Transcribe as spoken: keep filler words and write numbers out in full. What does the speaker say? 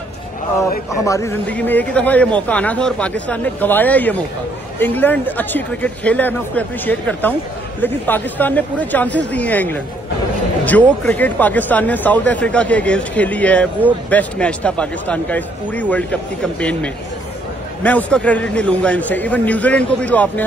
आ, हमारी ज़िंदगी में एक ही दफ़ा ये मौका आना था और पाकिस्तान ने गवाया ये मौका। इंग्लैंड अच्छी क्रिकेट खेला है, मैं उसको अप्रिशिएट करता हूँ, लेकिन पाकिस्तान ने पूरे चांसेस दिए हैं इंग्लैंड। जो क्रिकेट पाकिस्तान ने साउथ अफ्रीका के अगेंस्ट खेली है वो बेस्ट मैच था पाकिस्तान का इस पूरी वर्ल्ड कप की कैंपेन में। मैं उसका क्रेडिट नहीं लूंगा इनसे। इवन न्यूजीलैंड को भी जो आपने।